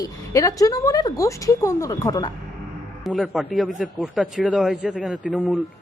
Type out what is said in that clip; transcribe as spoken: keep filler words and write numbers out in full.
এটা তৃণমূলের গোষ্ঠী কোন্দলের ঘটনা। তৃণমূলের পার্টি অফিসের পোস্টার ছিঁড়ে দেওয়া হয়েছে, সেখানে তৃণমূল।